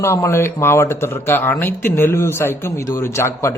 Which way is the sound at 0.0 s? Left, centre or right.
Left.